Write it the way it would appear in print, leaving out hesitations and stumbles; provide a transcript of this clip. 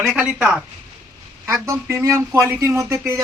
ধনেখালি তাঁত একদম প্রিমিয়াম কোয়ালিটির মধ্যে পেয়ে।